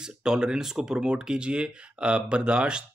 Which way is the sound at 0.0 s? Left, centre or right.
Right.